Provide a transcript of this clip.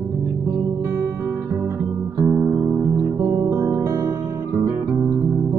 (no speech)